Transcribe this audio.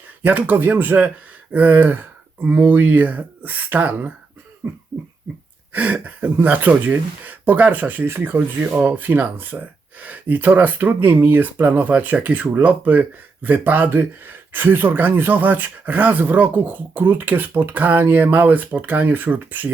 Ja tylko wiem, że mój stan na co dzień pogarsza się, jeśli chodzi o finanse. I coraz trudniej mi jest planować jakieś urlopy, wypady, czy zorganizować raz w roku krótkie spotkanie, małe spotkanie wśród przyjaciół.